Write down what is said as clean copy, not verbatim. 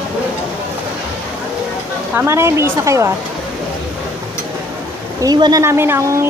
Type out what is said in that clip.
Tama na yung bisa kayo ah. Iiwan na namin ang